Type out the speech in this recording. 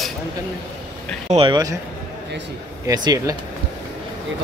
હું આવ્યા છે? એસી. એસી એટલે?